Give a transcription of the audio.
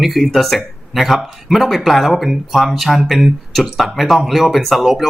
นี่คือ intercept นะครับ ไม่ต้องไปแปลแล้วว่าเป็นความชันเป็นจุดตัดไม่ต้องเรียกว่าเป็น slope เรียก